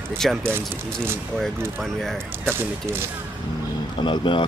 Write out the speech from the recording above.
The champions is in our group and we are topping the table. And as I